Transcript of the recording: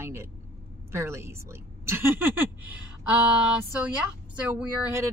It fairly easily. So yeah, so we are headed.